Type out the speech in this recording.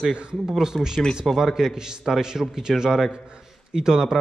No po prostu musicie mieć spawarkę, jakieś stare śrubki, ciężarek i to naprawdę.